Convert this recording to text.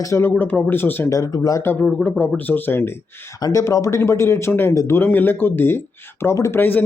కూడా ప్రాపర్టీస్ వస్తాయండి. Direct black top road కూడా ప్రాపర్టీస్ వస్తాయండి. అంటే ప్రాపర్టీని బట్టి రేట్స్ ఉంటాయండి. దూరం వెళ్ళే కొద్దీ ప్రాపర్టీ ప్రైస్.